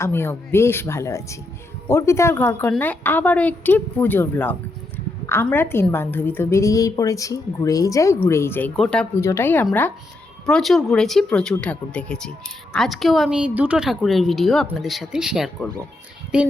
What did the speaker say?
আমিও বেশ ভালো আছি। অর্পিতার ঘরকন্যায় আবারও একটি পুজোর ব্লগ। আমরা তিন বান্ধবী তো বেরিয়েই পড়েছি, ঘুরেই যাই ঘুরেই যাই। গোটা পুজোটাই আমরা প্রচুর ঘুরেছি, প্রচুর ঠাকুর দেখেছি। আজকেও আমি দুটো ঠাকুরের ভিডিও আপনাদের সাথে শেয়ার করব। তিন।